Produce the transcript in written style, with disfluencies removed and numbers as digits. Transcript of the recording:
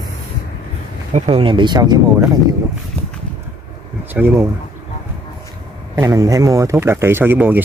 Cúc hương này bị sâu dưới bồ rất là nhiều luôn. Sâu dưới bồ. Cái này mình phải mua thuốc đặc trị sâu dưới bồ về.